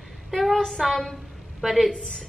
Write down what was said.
There are some, but it's